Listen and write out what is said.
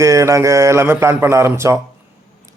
நாங்கள் எல்லாமே பிளான் பண்ண ஆரம்பித்தோம்.